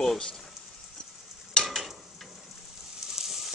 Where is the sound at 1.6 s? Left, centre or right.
Left.